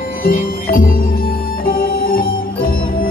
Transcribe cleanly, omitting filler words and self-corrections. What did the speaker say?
(no speech)